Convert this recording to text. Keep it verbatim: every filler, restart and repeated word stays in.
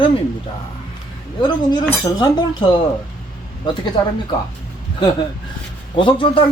입니다. 여러분, 이런 전산 볼트 어떻게 자릅니까? 고속절단.